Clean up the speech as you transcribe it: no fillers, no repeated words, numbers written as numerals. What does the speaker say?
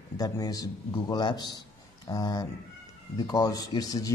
That means Google Apps, and because it's a